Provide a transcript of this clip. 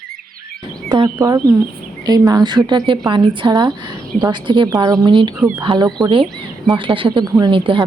তারপর এই মাংসটাকে পানি ছাড়া 10 থেকে 12 মিনিট খুব ভালো করে মশলার সাথে ভুনে নিতে হবে।